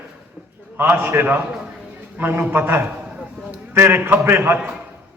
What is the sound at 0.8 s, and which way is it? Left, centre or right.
A man's voice, right.